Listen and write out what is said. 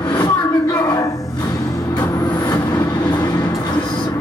This is